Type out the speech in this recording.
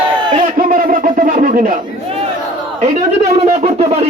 এটা এক নম্বর আমরা করতে পারবো কিনা? এটা যদি আমরা না করতে পারি।